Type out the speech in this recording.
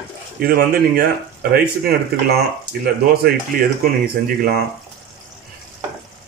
இது வந்து நீங்கள் ரைஸுக்கும் எடுத்துக்கலாம், இல்லை தோசை இட்லி எதுக்கும் நீங்கள் செஞ்சுக்கலாம்.